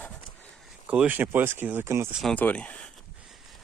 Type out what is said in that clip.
Колишній польський закинутий санаторій.